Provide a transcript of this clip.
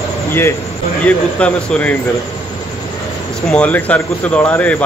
ये कुत्ता हमें सोने नहीं दे रहा, इसको मोहल्ले के सारे कुत्ते दौड़ा रहे हैं।